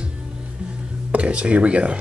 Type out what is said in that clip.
Okay, so here we go.